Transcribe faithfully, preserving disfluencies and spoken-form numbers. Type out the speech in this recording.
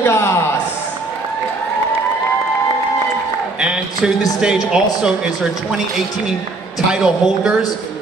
Villegas. And to the stage also is our twenty eighteen title holders.